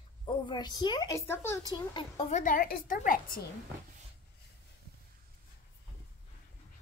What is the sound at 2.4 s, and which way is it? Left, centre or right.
A woman's voice, left.